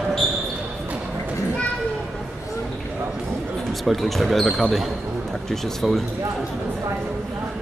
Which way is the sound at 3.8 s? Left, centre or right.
Centre.